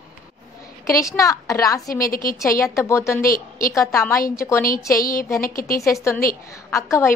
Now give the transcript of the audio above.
కృష్ణ రాశి మీదకి చెయ్యెత్తబోతుంది. ఇక తమాయించుకొని చెయ్యి వెనక్కి తీసేస్తుంది. అక్క వైపు.